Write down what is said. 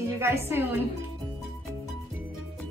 See you guys soon.